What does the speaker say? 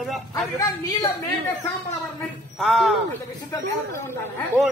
அதுதான் நீல மேக சாம்பலவர்ணன். அந்த விஷயத்தை மேல வந்தாங்க.